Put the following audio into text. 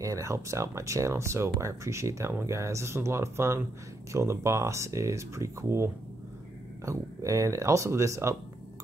And it helps out my channel, so I appreciate that one, guys. This one's a lot of fun. Killing the boss is pretty cool. Oh, and also this up.